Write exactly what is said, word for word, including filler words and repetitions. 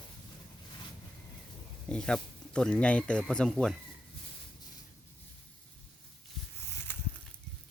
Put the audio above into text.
นี่ครับต้นใหญ่เติบพอสมควร